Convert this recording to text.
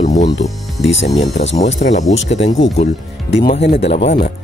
El mundo, dice mientras muestra la búsqueda en Google de imágenes de La Habana.